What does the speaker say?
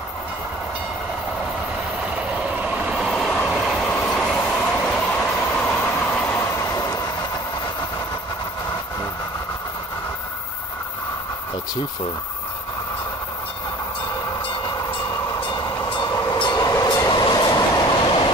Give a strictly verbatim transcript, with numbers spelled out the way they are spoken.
A twofer.